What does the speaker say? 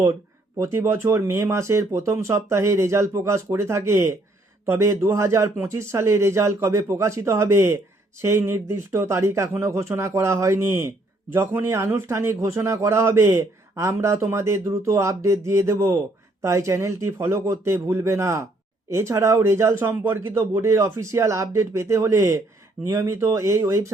প্রতি বছর মে মাসের প্রথম সপ্তাহে রেজাল্ট প্রকাশ করে থাকে। তবে 2025 সালে রেজাল্ট কবে প্রকাশিত হবে, সেই নির্দিষ্ট তারিখ এখনও ঘোষণা করা হয়নি। যখনই আনুষ্ঠানিক ঘোষণা করা হবে, আমরা তোমাদের দ্রুত আপডেট দিয়ে দেব। তাই চ্যানেলটি ফলো করতে ভুলবে না। এছাড়াও রেজাল্ট সম্পর্কিত বোর্ডের অফিসিয়াল আপডেট পেতে হলে নিয়মিত এই ওয়েবসাইট।